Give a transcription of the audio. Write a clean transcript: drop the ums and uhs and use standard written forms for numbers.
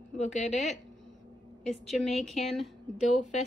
Look at it. It's Jamaican Dough.